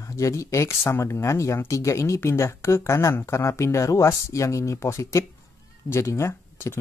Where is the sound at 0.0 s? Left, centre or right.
Left.